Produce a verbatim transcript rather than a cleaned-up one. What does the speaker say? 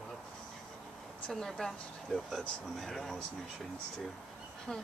It's in their best. Yep, that's when they have the most nutrients too. Hmm.